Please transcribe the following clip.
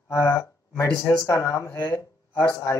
Medicine का नाम है अर्स।